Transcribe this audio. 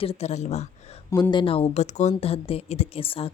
ಇಟ್ಟಿರ್ತಾರಲ್ವ, ಮುಂದೆ ನಾವು ಬದುಕುವಂತಹದ್ದೇ ಇದಕ್ಕೆ ಸಾಕ್ಷಿ.